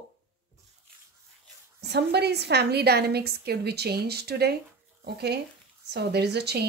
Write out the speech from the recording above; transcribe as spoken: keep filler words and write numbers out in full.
Somebody's family dynamics could be changed today. Okay, so there is a change.